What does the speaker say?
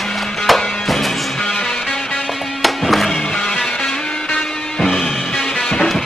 (no speech)